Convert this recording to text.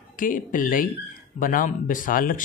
के पिल्लई बनाम विशाल।